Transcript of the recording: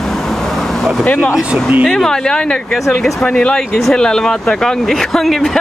Ema oli ainuke sul, kes pani like'i sellele, vaata kangi peale.